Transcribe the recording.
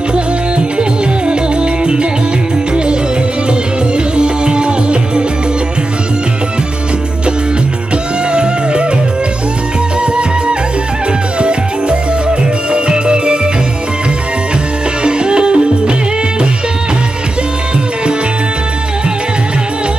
Takkan.